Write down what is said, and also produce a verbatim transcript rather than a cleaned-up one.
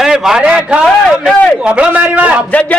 ખરેખર હોભળો મારી વાત. જગ્યા.